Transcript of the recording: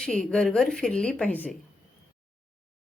गरगर फिरली पाहिजे.